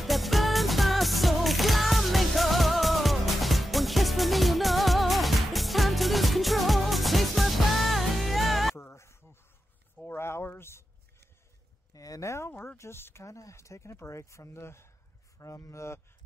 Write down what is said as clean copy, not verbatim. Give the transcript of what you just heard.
That burns my soul, flamenco. One kiss from me, you know it's time to lose control. Taste my fire. For 4 hours, and now we're just kind of taking a break from the